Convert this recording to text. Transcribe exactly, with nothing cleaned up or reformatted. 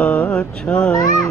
छाए।